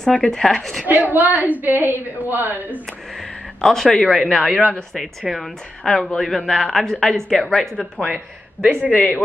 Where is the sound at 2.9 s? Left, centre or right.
Centre.